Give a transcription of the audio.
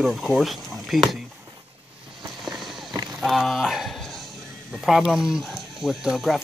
Of course, on a PC. The problem with the graphic